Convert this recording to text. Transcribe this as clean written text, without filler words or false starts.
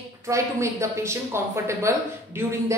Try to make the patient comfortable during the